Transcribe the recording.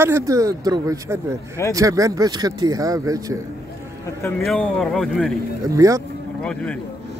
شحال هاد الدروبه؟ شحال الثمن باش خدتيها؟ باش حتى 184. 184.